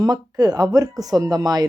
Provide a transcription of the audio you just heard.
நமக்கு அவருக்கு சொந்தமாக.